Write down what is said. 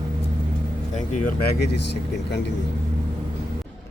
Thank you. Your baggage is checked in. Continue.